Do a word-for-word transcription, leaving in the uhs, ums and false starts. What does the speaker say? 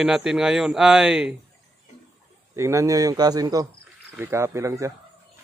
Natin ngayon ay tingnan nyo yung cousin ko. Rikapi lang siya.